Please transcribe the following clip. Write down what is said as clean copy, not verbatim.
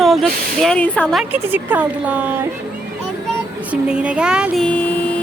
Olduk. Diğer insanlar küçücük kaldılar. Evet. Şimdi yine geldik.